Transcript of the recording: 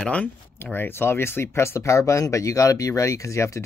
On. All right, so obviously press the power button, but you gotta be ready because you have to